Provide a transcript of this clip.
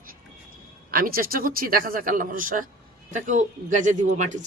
আমি চেষ্টা করছি, দেখা যাক, আল্লাহ ভরসা। এটাকেও গেজে দিব মাটি।